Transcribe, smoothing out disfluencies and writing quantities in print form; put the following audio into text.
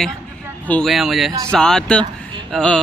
हो गए हैं मुझे 7।